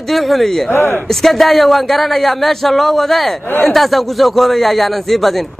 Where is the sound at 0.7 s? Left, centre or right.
Left.